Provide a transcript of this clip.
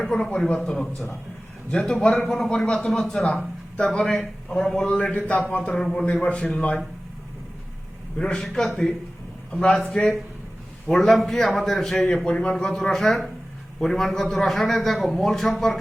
কোনো পরিবর্তন হচ্ছে না। যেহেতু ভরের কোনো পরিবর্তন হচ্ছে না, তারপরে আমরা মোলালিটি তাপমাত্রার উপর নির্ভরশীল নয়। প্রিয় শিক্ষার্থী, আমরা আজকে পড়লাম কি আমাদের সেই পরিমাণগত রসায়ন। পরিমাণগত রসায়নে দেখো মোল সম্পর্কে।